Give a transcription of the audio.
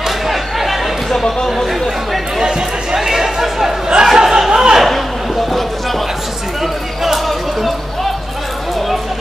Bize bakalım.